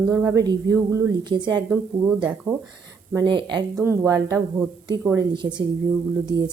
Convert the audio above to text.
সুন্দরভাবে রিভিউগুলো লিখেছে, একদম পুরো দেখো, মানে একদম ওয়ালটা ভর্তি করে লিখেছে, রিভিউগুলো দিয়েছে।